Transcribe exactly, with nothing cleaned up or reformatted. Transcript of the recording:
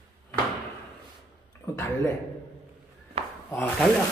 이건 달래. 아, 달래.